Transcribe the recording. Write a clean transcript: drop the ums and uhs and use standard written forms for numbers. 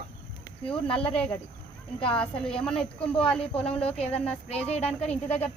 Pure నల్లరేగడి. ఇంకా అసలు ఏమన్నా ఎత్తుకొని పోవాలి పొలంలోకి, ఏదన్నా స్ప్రే చేయడానికని ఇంటి దగ్గర.